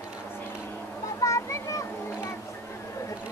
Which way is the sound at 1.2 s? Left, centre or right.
Left.